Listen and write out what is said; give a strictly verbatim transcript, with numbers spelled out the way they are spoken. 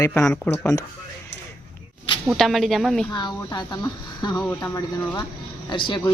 ನಾನು ಕುಡ್ಕೊಂಡು. ಊಟ ಮಾಡಿದ್ಯಾ ಮಮ್ಮಿ? ಹಾಂ, ಊಟ ಆಯ್ತಮ್ಮ. ಊಟ ಮಾಡಿದ್ದೆ ನೋಡುವ. ಅರ್ಶಿಯ.